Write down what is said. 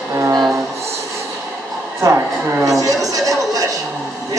Так.